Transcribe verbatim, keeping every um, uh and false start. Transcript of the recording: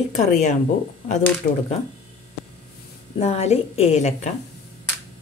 കറിയാമ്പു അതും ഇട്ട് കൊടുക്കാം. നാല് ഏലക്ക.